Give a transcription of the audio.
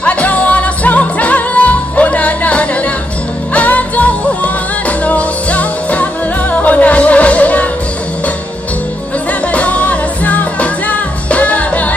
I don't want a sometime love. Oh na na na na. I don't want no sometime love. Oh na na na na. 'Cause I don't want a sometime love.